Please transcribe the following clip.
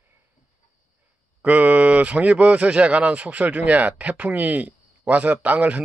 그 송이버섯에 관한 속설 중에 태풍이 와서 땅을